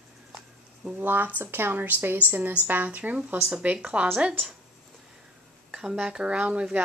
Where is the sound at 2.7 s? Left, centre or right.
Right.